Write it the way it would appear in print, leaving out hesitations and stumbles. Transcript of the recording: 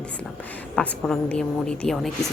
দিছিলাম, পাঁচফোড়ন দিয়ে মুড়ি দিয়ে অনেক কিছু।